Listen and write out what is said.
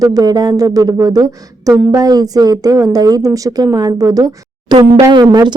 ಬೇಡ ಅಂದರೆ ಬಿಡ್ಬೋದು. ತುಂಬ ಈಸಿ ಐತೆ, ಒಂದು 5 ನಿಮಿಷಕ್ಕೆ ಮಾಡ್ಬೋದು. ತುಂಬ.